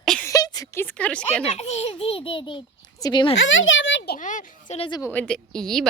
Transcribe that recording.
Kiss করিস কেন? চিপি মার। চলে যাবো ওই ই।